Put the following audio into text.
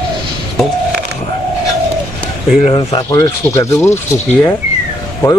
এগুলো তারপরে শুকা দেবো, শুকিয়ে পরে।